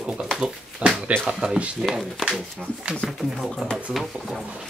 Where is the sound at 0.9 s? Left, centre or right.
Right.